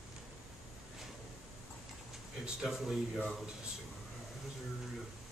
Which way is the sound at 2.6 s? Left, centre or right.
Centre.